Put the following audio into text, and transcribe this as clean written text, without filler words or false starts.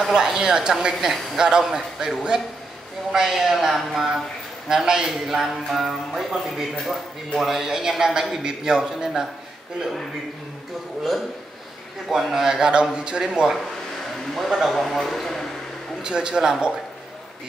Các loại như là trăng nghịch này, gà đồng này, đầy đủ hết. Thì hôm nay làm ngày hôm nay thì làm mấy con bìm bịp này thôi. Vì mùa này anh em đang đánh bìm bịp nhiều cho nên là cái lượng bìm bịp tiêu thụ lớn. Thế còn gà đồng thì chưa đến mùa, mới bắt đầu vào mùa thôi cho nên cũng chưa làm vội. Thì